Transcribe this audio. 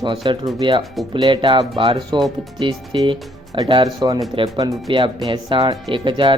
64 રૂપિયા, ઉપલેટા 1225થી 1853 રૂપિયા, ભેંસાણ 1000.